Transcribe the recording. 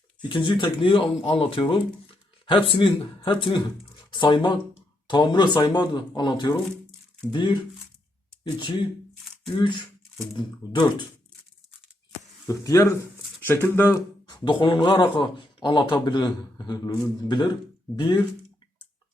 İkinci tekniği anlatıyorum. Hepsini sayma, tamamını sayma anlatıyorum. 1, 2, 3, 4. Diğer şekilde dokunularak anlatabilir. 1,